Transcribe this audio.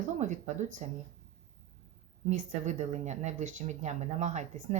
Папіломи відпадуть самі. Місце видалення найближчими днями намагайтесь не